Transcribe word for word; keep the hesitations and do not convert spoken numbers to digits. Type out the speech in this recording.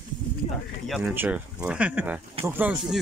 Так, я Ничего, вот, да. Только там.